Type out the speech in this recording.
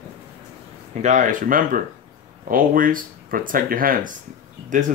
And guys, remember, always protect your hands. This is